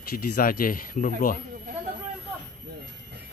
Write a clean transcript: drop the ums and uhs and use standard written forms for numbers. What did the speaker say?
Chỉ design gì luôn luôn.